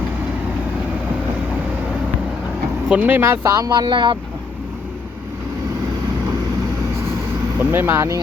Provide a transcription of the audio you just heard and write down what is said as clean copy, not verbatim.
ฝนไม่มา3 วันแล้วครับ ฝนไม่มานี่